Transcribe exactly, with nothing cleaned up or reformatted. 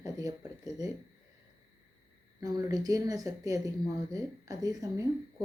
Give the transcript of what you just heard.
அதிகப்படுத்துது. நம்மளுடைய ஜீரண சக்தி அதிகமாகுது. அதே சமயம்.